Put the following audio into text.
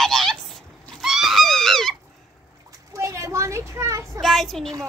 Wait, I want to try something. Guys, we need more.